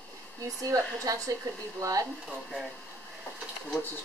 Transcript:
You see what potentially could be blood. Okay. So what's this?